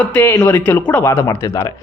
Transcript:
ಎನ್ನುವ ರೀತಿಯಲ್ಲೂ ಕೂಡ ವಾದ ಮಾಡ್ತಿದ್ದಾರೆ.